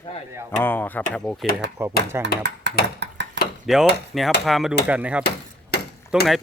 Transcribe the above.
อ๋อครับครับโอเคครับขอบคุณช่างนะครับนะครับ เดี๋ยวเนี่ยครับพามาดูกันนะครับ ตรงไหน